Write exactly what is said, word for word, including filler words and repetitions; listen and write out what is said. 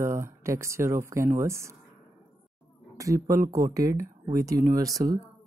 The texture of canvas, triple coated with universal.